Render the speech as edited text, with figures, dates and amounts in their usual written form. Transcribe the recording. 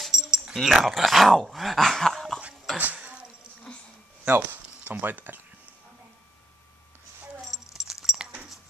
No. Ow! Ow. No, don't bite that. Okay. I will. Bye.